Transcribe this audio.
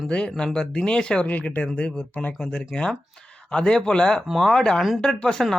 வந்து நண்பர் தினேஷ் அவர்கள்கிட்ட இருந்து விற்பனைக்கு வந்திருக்கேன். அதே போல் மாடு 100%